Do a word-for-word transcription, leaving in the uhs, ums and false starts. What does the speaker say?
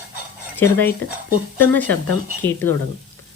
ചെറുതായിട്ട് പൊട്ടുന്ന ശബ്ദം കേട്ടു തുടങ്ങും.